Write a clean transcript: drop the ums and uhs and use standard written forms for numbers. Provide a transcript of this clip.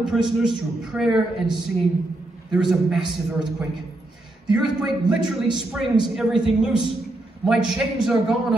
Prisoners through prayer and singing, there is a massive earthquake. The earthquake literally springs everything loose. My chains are gone.